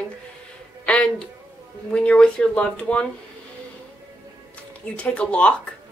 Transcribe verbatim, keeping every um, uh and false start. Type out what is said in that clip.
And when you're with your loved one, you take a lock.